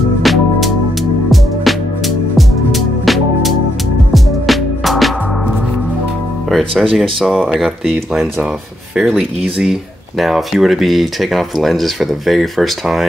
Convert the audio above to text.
Alright, so as you guys saw, I got the lens off fairly easy. Now, if you were to be taking off the lenses for the very first time,